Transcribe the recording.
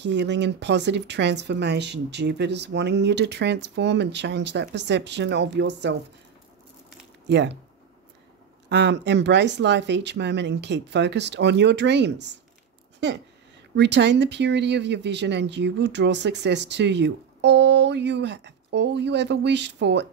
Healing and positive transformation. Jupiter's wanting you to transform and change that perception of yourself. Yeah. Embrace life each moment and keep focused on your dreams. Retain the purity of your vision and you will draw success to you. All you ever wished for.